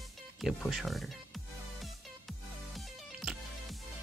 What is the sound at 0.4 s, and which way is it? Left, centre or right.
Speech, centre.